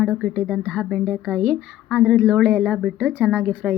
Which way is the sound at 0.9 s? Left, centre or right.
Centre.